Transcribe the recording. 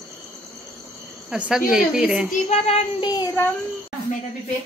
और सब यही पी रहे हैं। मेरा भी।